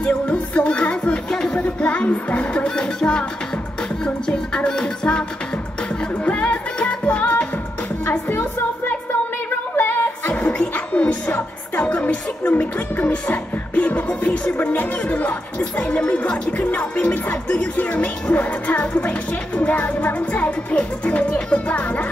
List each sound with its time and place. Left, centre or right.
0.0 s music: left
6.2 s music: left
8.3 s music: left
14.6 s speech: left
15.8 s music: left